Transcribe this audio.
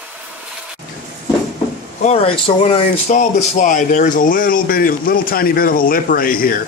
Alright, so when I installed the slide, there is a little tiny bit of a lip right here.